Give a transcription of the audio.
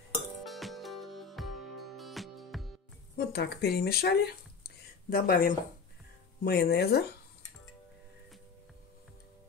Вот так перемешали. Добавим майонеза.